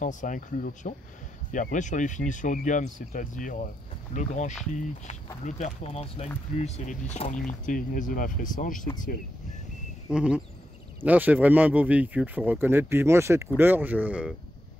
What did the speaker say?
Ça inclut l'option. Et après, sur les finitions haut de gamme, c'est-à-dire le Grand Chic, le Performance Line Plus et l'édition limitée Inès de la Fressange, c'est de série. Non, c'est vraiment un beau véhicule, faut reconnaître. Puis moi, cette couleur, je.